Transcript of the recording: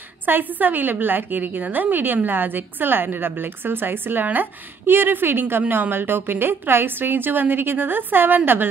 Sizes available ആക്കിയിരിക്കുന്നത് medium, large, XL and XXL സൈസിലാണ്. ഈ ഒരു feeding come normal ടോപ്പിന്റെ പ്രൈസ് റേഞ്ച് വന്നിരിക്കുന്നത് 7.